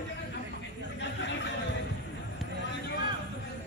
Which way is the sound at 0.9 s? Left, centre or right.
Left.